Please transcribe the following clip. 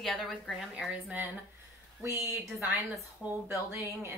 Together with Graham Ehresman, we designed this whole building.